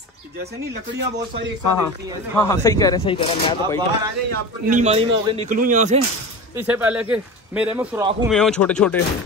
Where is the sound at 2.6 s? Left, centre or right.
Centre.